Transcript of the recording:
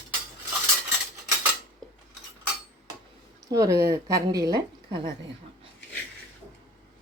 ஒரு கரண்டியில் கலரிடுறோம்.